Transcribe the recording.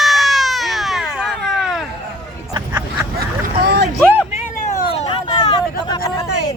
Oh, Gino Melo! Salamat! Kapatid.